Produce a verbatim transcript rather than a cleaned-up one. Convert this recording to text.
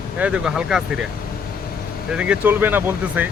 এই দেখো হালকা সিরে, এটাকে চলবে না বলতেছে।